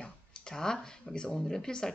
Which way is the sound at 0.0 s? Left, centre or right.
Left.